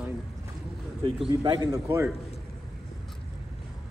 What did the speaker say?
So you could be back in the court.